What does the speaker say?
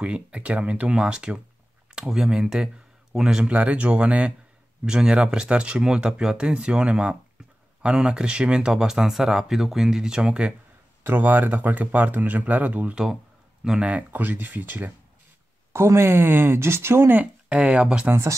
Qui è chiaramente un maschio. Ovviamente un esemplare giovane bisognerà prestarci molta più attenzione, ma hanno un accrescimento abbastanza rapido, quindi diciamo che trovare da qualche parte un esemplare adulto non è così difficile. Come gestione è abbastanza